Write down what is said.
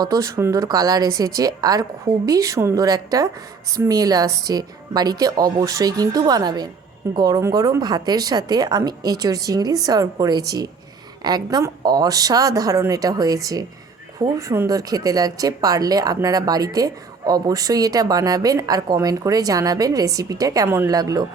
কত সুন্দর কালার এসেছে আর খুবই সুন্দর একটা স্মেল আসছে। বাড়িতে অবশ্যই কিন্তু বানাবেন। গরম গরম ভাতের সাথে আমি এঁচোড় চিংড়ি সার্ভ করেছি। একদম অসাধারণ এটা হয়েছে, খুব সুন্দর খেতে লাগছে। পারলে আপনারা বাড়িতে অবশ্যই এটা বানাবেন আর কমেন্ট করে জানাবেন রেসিপিটা কেমন লাগলো।